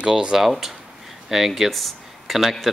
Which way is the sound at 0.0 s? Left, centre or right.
Centre.